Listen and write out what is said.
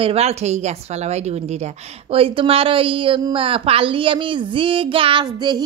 এর বালঠেই গাছপালা বাইডি বন্ডিরা। ওই তোমার ওই পারলি আমি যে গাছ দেখি।